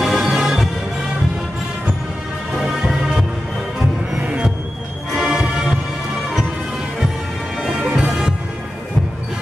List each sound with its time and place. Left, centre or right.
0.0 s music: centre
2.5 s music: centre
4.2 s music: right
5.2 s music: centre
7.6 s bagpipes: centre